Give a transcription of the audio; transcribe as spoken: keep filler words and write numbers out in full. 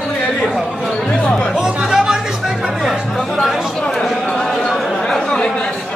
آقا کجا بردش؟